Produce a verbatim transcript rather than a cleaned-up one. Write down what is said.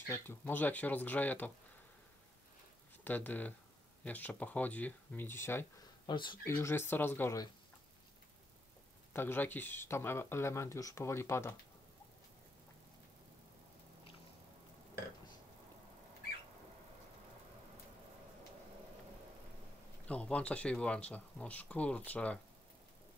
Świetlił. Może jak się rozgrzeje, to wtedy jeszcze pochodzi mi dzisiaj, ale już jest coraz gorzej. Także jakiś tam element już powoli pada. O, włącza się i wyłącza. No kurczę.